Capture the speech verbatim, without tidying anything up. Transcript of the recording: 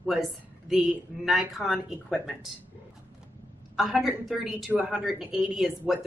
Was the Nikon equipment. a hundred thirty to a hundred eighty is what